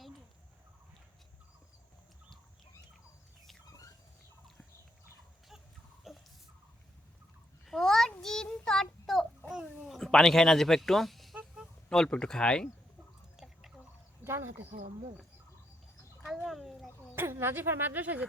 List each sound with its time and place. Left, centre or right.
6.1 s a sound: centre
7.6 s a sound: centre
8.2 s child singing: centre
9.5 s a sound: centre
10.0 s speech: centre
13.3 s drip: centre
14.3 s speech: right
16.2 s a child's voice: centre
17.2 s speech: right